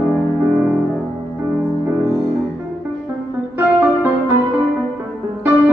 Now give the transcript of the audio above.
(no speech)